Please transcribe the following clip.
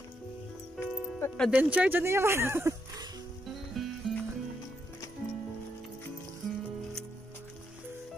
Adventure dyan niya.